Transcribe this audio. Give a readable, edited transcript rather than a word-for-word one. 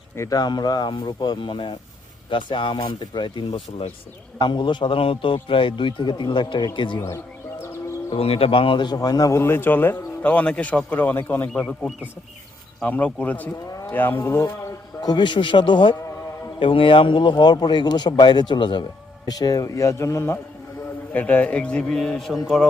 এটা আমরা আম রোপা মানে গাছে আম আনতে প্রায় 3 বছর লাগছে। আমগুলো সাধারণত প্রায় 2 থেকে 3 লাখ টাকা কেজি হয় এবং এটা বাংলাদেশে হয় না বললেই চলে। তাও অনেকে শখ করে অনেকে অনেকভাবে করতেছে, আমরাও করেছি। এই আমগুলো খুবই সুস্বাদু হয় এবং এই আমগুলো হওয়ার পরে এগুলো সব বাইরে চলে যাবে, এসে ইয়ার জন্য না, এটা এক্সিবিশন করা।